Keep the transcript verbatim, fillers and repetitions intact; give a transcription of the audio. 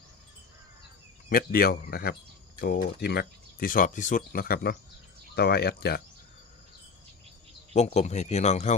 เม็ดเดียวนะครับโตที่มักที่ชอบที่สุดนะครับเนาะแต่ว่าแอดจะ วงกลมให้พี่น้องเฮา